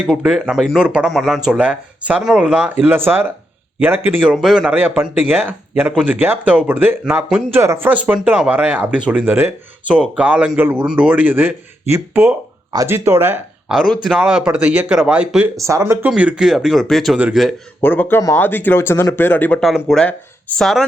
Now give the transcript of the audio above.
கூப்பிட்டு நம்ம இன்னொரு படம் பண்ணலான்னு சொல்ல, சரண் அவர்கள் தான் இல்லை சார், எனக்கு நீங்கள் ரொம்பவே நிறையா பண்ணிட்டீங்க, எனக்கு கொஞ்சம் கேப் தேவைப்படுது, நான் கொஞ்சம் ரெஃப்ரெஷ் பண்ணிட்டு நான் வரேன் அப்படின்னு சொல்லியிருந்தார். ஸோ காலங்கள் உருண்டு ஓடியது. இப்போது அஜித்தோட 64வது படத்தை இயக்கிற வாய்ப்பு சரணுக்கும் இருக்குது அப்படிங்கிற ஒரு பேச்சு வந்திருக்கு. ஒரு பக்கம் ஆதிக் ரவிச்சந்திரன் பேர் அடிபட்டாலும் கூட சரண்.